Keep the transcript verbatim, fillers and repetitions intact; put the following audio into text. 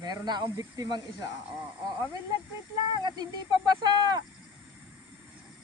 Meron na akong biktimang isa. Oo, oo, oh, wait lang, wait lang. At hindi pa basa.